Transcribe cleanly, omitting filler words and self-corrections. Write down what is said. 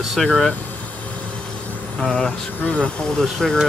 Cigarette screw to hold the cigarette.